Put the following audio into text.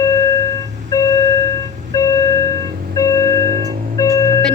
เป็น